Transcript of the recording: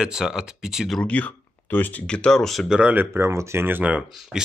От 5 других. То есть гитару собирали прям вот, я не знаю, из